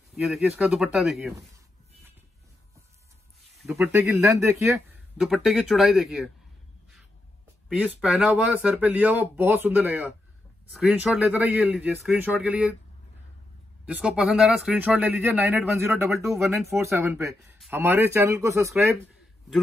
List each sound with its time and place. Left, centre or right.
0.1 s speech: centre
3.6 s speech: centre
7.7 s speech: centre
13.8 s a man's voice: centre